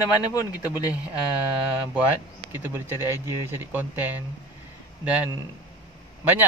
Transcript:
Mana-mana pun kita boleh buat, kita boleh cari idea, cari content dan banyak.